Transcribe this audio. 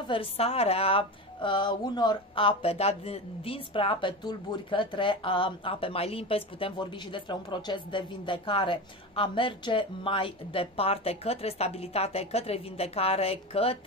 Traversarea unor ape, da, dinspre ape tulburi către ape mai limpezi, putem vorbi și despre un proces de vindecare, a merge mai departe către stabilitate, către vindecare, către